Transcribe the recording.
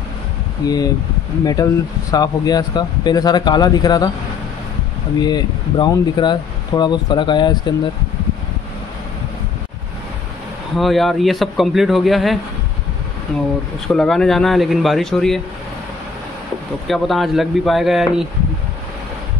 ये मेटल साफ़ हो गया इसका, पहले सारा काला दिख रहा था, अब ये ब्राउन दिख रहा है, थोड़ा बहुत फ़र्क आया है इसके अंदर। हाँ यार ये सब कंप्लीट हो गया है और उसको लगाने जाना है, लेकिन बारिश हो रही है तो क्या पता आज लग भी पाएगा या नहीं।